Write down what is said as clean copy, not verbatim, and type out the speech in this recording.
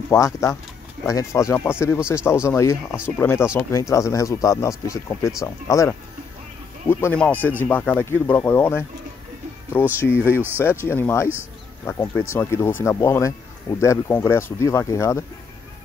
Parque, tá? Pra gente fazer uma parceria e você está usando aí a suplementação que vem trazendo resultado nas pistas de competição. Galera, último animal a ser desembarcado aqui do Brocoió, né? Trouxe, veio 7 animais para a competição aqui do Rufina Borba, né? O Derby Congresso de Vaquejada.